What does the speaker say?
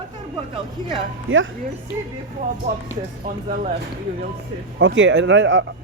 Water bottle here. Yeah. You see before boxes on the left, you will see. Okay, right.